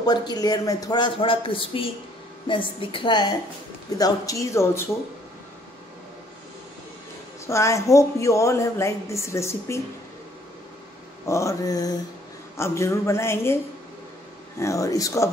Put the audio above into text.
ऊपर की लेयर में थोड़ा थोड़ा क्रिस्पीनेस दिख रहा है without cheese also. So I hope you all have like this recipe और आप ज़रूर बनाएंगे और इसको आप।